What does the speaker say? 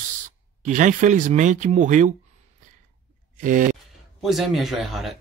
Que já infelizmente morreu. Pois é, minha joia rara.